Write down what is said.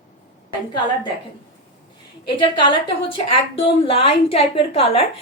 Colour দেখেন, এটার কালারটা হচ্ছে একদম লাইম টাইপের কালার।